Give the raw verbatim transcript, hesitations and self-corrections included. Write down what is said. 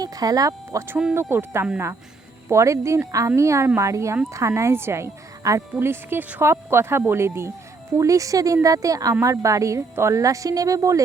খেলা পছন্দ করতাম না। পরের দিন আমি আর মারিয়াম থানায় যাই আর পুলিশকে সব কথা বলে দিই। পুলিশ সেদিন রাতে আমার বাড়ির তল্লাশি নেবে বলে।